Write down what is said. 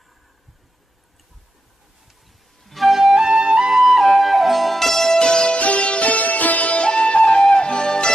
(no speech)